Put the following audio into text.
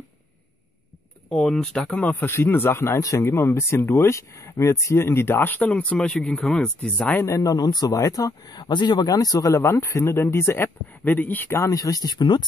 Und da können wir verschiedene Sachen einstellen. Gehen wir mal ein bisschen durch. Wenn wir jetzt hier in die Darstellung zum Beispiel gehen, können wir das Design ändern und so weiter. Was ich aber gar nicht so relevant finde, denn diese App werde ich gar nicht richtig benutzen.